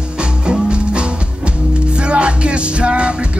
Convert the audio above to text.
Feel like it's time to go.